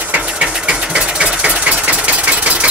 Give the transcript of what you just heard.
(no speech)